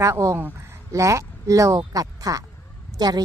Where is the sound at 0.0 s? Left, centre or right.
Right.